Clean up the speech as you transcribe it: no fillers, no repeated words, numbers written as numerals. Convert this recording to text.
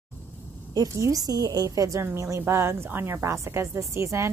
If you see aphids or mealybugs on your brassicas this season,